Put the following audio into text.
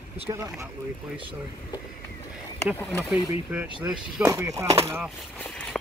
Just get that mat, will you please, sorry. Definitely my PB perch this. It's got to be a pound and a half.